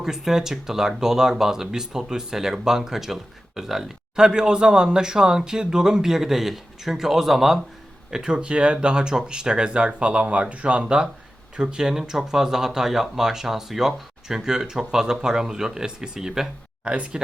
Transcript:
Üstüne çıktılar dolar bazlı BIST 30 hisseleri, bankacılık özellikle. Tabii o zamanla şu anki durum bir değil. Çünkü o zaman Türkiye daha çok işte rezerv falan vardı. Şu anda Türkiye'nin çok fazla hata yapma şansı yok. Çünkü çok fazla paramız yok eskisi gibi. Eskiden